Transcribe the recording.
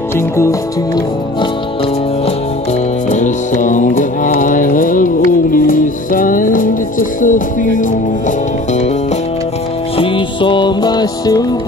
Jingle too. A song that I have only sung just a few. She saw my silver.